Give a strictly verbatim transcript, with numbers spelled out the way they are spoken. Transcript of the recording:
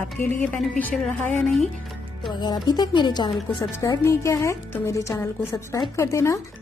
आपके लिए बेनिफिशियल रहा या नहीं। तो अगर अभी तक मेरे चैनल को सब्सक्राइब नहीं किया है तो मेरे चैनल को सब्सक्राइब कर देना।